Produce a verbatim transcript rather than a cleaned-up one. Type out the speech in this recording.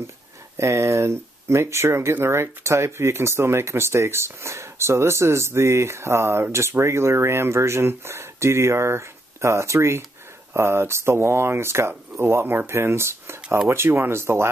And make sure I'm getting the right type. You can still make mistakes. So this is the uh, just regular RAM version, D D R three. Uh, it's the long, it's got a lot more pins. Uh, what you want is the last.